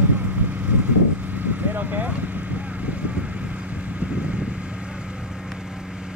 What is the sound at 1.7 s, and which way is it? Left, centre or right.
Vehicle, right.